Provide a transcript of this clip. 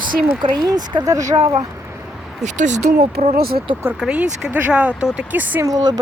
Всім українська держава, і хтось думав про розвиток української держави, то такі символи.